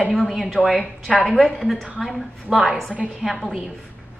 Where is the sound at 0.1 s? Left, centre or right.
Centre.